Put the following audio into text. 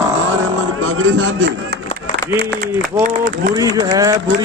अहमद बागड़ी साहब दी। जी वो बुरी जो है, बुरी।